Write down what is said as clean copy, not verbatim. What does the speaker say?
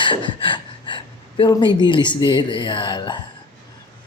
Pero may dilis din. Ayan.